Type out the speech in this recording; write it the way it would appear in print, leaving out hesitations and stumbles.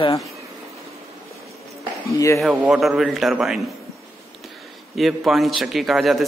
ये है water wheel turbine, ये पानी चक्की कहा जाता है।